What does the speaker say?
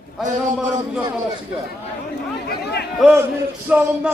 Payg'ambar ham guzoqalashiga. Meni qishlog'imdan.